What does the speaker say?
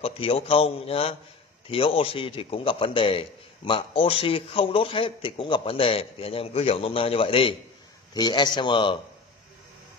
Có thiếu không nhá. Thiếu oxy thì cũng gặp vấn đề, mà oxy không đốt hết thì cũng gặp vấn đề. Thì anh em cứ hiểu nôm na như vậy đi. Thì ECM.